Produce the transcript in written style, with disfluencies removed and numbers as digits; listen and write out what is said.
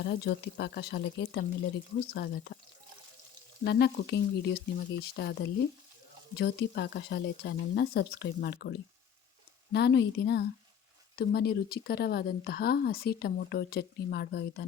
ಜ್ಯೋತಿ ಪಾಕಶಾಲೆಗೆ ತಮ್ಮೆಲ್ಲರಿಗೂ ಸ್ವಾಗತ. ನನ್ನ ಕುಕಿಂಗ್ ವಿಡಿಯೋಸ್ ನಿಮಗೆ ಇಷ್ಟ ಆದಲ್ಲಿ ಜ್ಯೋತಿ ಪಾಕಶಾಲೆ ಚಾನಲ್ನ ಸಬ್ಸ್ಕ್ರೈಬ್ ಮಾಡ್ಕೊಳ್ಳಿ. ನಾನು ಈ ದಿನ ತುಂಬಾ ರುಚಿಕರವಾದಂತಹ ಹಸಿ ಟೊಮೊಟೊ ಚಟ್ನಿ ಮಾಡುವ ವಿಧಾನ.